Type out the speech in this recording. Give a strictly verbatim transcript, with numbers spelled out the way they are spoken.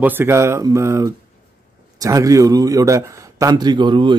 बसेका झाँक्रीहरू, एउटा तान्त्रिकहरू।